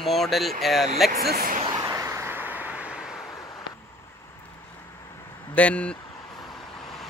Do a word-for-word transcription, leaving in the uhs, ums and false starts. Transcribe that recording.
Model uh, Lexus. Then.